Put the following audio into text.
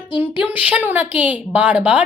Intuition ওনাকে বারবার।